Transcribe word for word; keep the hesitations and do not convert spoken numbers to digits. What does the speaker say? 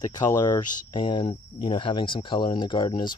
the colors and, you know, having some color in the garden as